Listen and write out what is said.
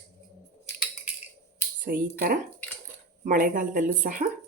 So ಈ ಥರ ಮಳೆಗಾಲದಲ್ಲೂ ಸಹ.